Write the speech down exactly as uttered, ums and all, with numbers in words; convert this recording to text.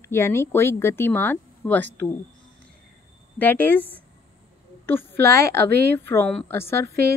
यानी कोई गतिमान वस्तु। That is to fly away from a surface.